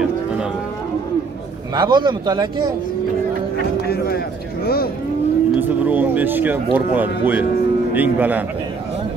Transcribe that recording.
Mana bu. Nima bo'ldi, Mutal aka? Bunisi 1.15 ga borib qoladi bo'yi. Eng balanti.